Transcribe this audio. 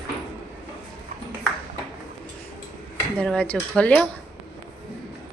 દરવાજો ખોલ્યો.